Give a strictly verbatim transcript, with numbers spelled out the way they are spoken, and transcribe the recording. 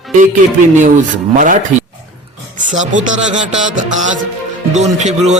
A K P news Marathi. Saputara घाटात आज दोन फेब्रुवारी.